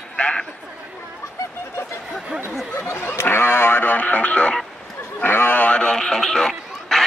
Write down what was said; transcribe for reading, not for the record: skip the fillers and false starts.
No, I don't think so. No, I don't think so.